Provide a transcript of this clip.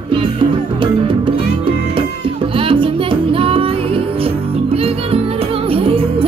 After midnight, we're gonna let it all hang.